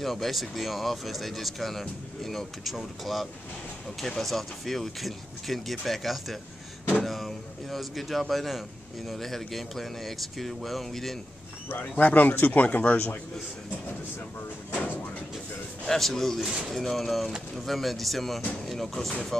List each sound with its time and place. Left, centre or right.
0.0 s speech: centre
12.0 s speech: left
14.7 s a sound: left
15.9 s speech: centre